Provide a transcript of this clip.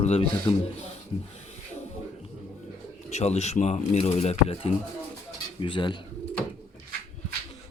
Burada bir takım çalışma Miro ile Platin. Güzel.